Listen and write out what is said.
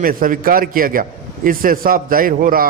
में स्वीकार किया गया। इससे साफ जाहिर हो रहा।